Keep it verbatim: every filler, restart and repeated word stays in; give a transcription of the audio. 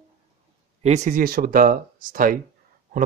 ایہہ سی جی اس شبد دا ستھائی۔ ہن۔